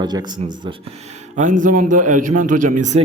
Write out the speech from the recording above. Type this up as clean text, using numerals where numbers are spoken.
Olacaksınızdır. Aynı zamanda Ercüment Hocam.